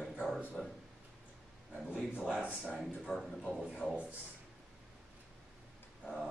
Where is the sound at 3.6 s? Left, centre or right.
Centre.